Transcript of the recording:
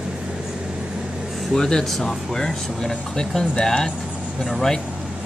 For that software. So we're going to click on that. We're going to right